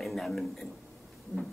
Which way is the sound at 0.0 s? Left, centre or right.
Centre.